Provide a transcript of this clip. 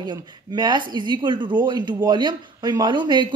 Mass is equal to rho into volume. हमें मालूम है।